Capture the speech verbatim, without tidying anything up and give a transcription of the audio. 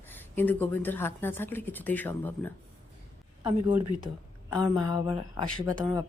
কিন্তু গোবিন্দর হাত না থাকলে কিছুতেই সম্ভব না। আমি গর্বিত, আমার মা বাবার আশীর্বাদ আমার।